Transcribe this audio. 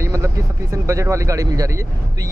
मतलब कि sufficient budget वाली गाड़ी मिल जा रही है। तो।